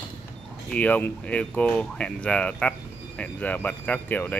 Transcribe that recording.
Ion, Eco, hẹn giờ tắt, hẹn giờ bật các kiểu đầy.